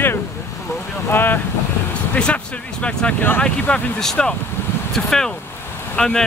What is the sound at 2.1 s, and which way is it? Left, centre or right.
Speech, centre.